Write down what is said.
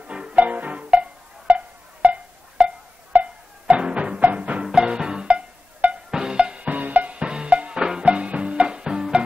(no speech)